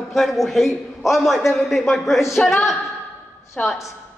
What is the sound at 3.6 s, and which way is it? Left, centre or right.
Speech, centre.